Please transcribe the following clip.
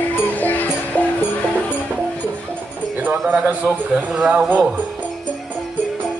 Kita aturaken sugeng rawuh.